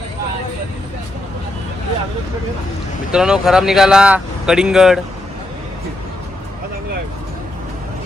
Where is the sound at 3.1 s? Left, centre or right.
Centre.